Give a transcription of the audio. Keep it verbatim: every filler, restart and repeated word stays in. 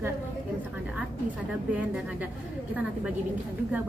Kayak misalkan ada artis, ada band, dan ada kita nanti bagi bingkisan juga.